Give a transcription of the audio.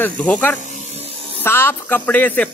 धोकर साफ कपड़े से।